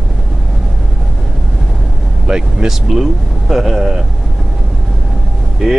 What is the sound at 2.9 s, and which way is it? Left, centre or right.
Speech, centre.